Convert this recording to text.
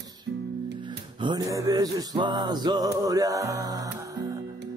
В небі зійшла зоря.